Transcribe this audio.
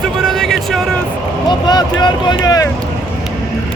0 öne geçiyoruz. Topu atıyor golü.